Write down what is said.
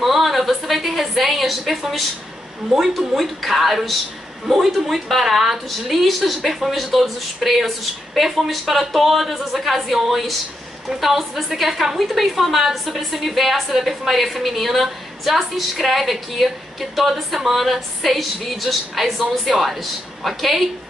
Você vai ter resenhas de perfumes muito, muito caros, muito, muito baratos, listas de perfumes de todos os preços, perfumes para todas as ocasiões. Então, se você quer ficar muito bem informado sobre esse universo da perfumaria feminina, já se inscreve aqui, que toda semana, 6 vídeos às 11 horas, ok?